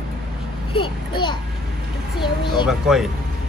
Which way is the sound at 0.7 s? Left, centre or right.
Centre.